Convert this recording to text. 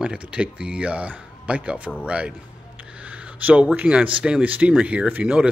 Might have to take the bike out for a ride. So working on Stanley Steemer here, if you notice,